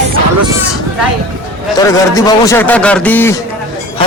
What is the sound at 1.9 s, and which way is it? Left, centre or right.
A man's voice, centre.